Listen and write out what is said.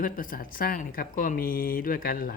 วัดปราสาทสร้างนะครับก็มีด้วยกันหลาย